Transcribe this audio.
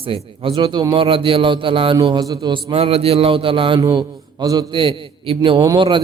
হযরত উমর রাদিয়াল্লাহু তাআলা আনহু, হযরত ওসমান রাদিয়াল্লাহু তাআলা আনহু, হযরত ইবনে ওমর।